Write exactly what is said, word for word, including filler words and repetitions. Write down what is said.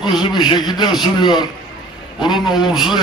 Hızlı bir şekilde ısınıyor. Bunun olumsuz